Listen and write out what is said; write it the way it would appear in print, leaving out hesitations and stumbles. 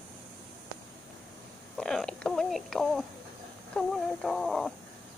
Ay, qué bonito. Qué bonito.